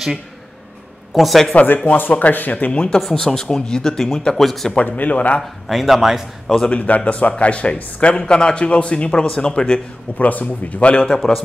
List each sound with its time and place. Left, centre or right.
1.1 s speech: centre
1.5 s a man's voice: left
3.0 s speech: centre
4.7 s a man's voice: left
5.4 s speech: centre
6.4 s speech: centre
6.7 s a man's voice: left
10.1 s a man's voice: left